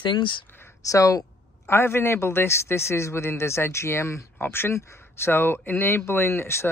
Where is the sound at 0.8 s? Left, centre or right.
Left.